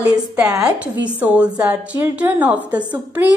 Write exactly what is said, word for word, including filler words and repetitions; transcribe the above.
Is that we souls are children of the Supreme.